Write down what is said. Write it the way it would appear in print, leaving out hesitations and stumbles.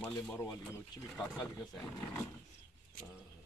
మళ్ళీ మరో వాళ్ళు వచ్చి మీకు తాత్కాలికంగా సాయం చేస్తారు.